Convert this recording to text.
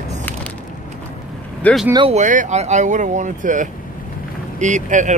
There's no way I would have wanted to eat at a